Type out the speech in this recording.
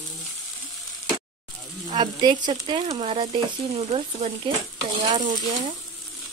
आप देख सकते हैं हमारा देसी नूडल्स बनके तैयार हो गया है।